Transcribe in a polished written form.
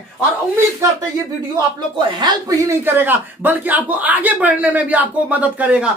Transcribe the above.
और उम्मीद करते हैं ये वीडियो आप लोग को हेल्प ही नहीं करेगा बल्कि आपको आगे बढ़ने में भी आपको मदद करेगा।